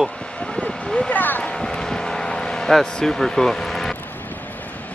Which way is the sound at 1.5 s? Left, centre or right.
Centre.